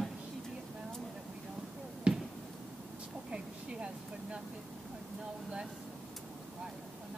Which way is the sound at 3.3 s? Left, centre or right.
Right.